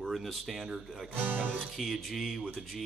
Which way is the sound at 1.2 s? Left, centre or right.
Right.